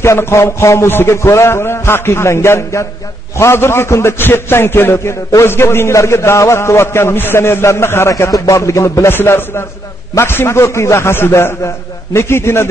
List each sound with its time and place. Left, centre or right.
0.0 s a man's voice: left